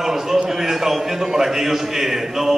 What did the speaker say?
Los dos, yo iré traduciendo por aquellos que no.